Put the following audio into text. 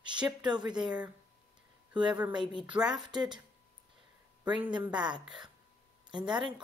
shipped over there, whoever may be drafted, bring them back. And that